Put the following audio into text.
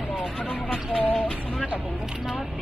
子供がこうその中こう動き回って。